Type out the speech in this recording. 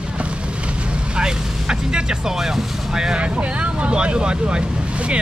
哎，啊，真正食素的哦，哎呀，出来出来出来，我。